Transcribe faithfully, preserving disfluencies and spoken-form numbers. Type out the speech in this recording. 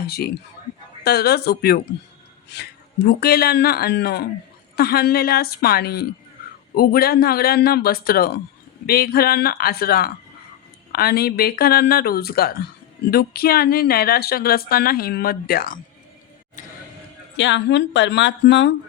पाहिजे तरच उपयोग. भुकेल्यांना अन्न, तहानलेल्यास पाणी, उघड्या नागड्यांना वस्त्र, बेघरांना आसरा आणि बेकारांना रोजगार, दुःखी आणि नैराश्यग्रस्तांना हिंमत द्या. याहून परमात्मा.